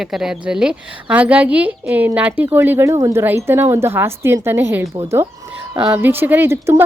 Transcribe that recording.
ಅದರಲ್ಲಿ. ಹಾಗಾಗಿ ನಾಟಿ ಕೋಳಿಗಳು ಒಂದು ರೈತನ ಒಂದು ಆಸ್ತಿ ಅಂತಲೇ ಹೇಳ್ಬೋದು. ವೀಕ್ಷಕರೇ, ಇದಕ್ಕೆ ತುಂಬ.